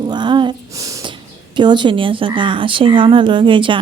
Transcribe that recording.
ပါတဲ့။ပြောချင်တဲ့စကားအချိန်ကောင်းနဲ့လွဲခဲ့ကြ။